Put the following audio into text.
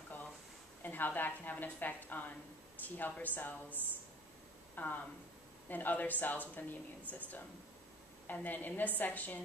And how that can have an effect on T helper cells and other cells within the immune system. And then in this section,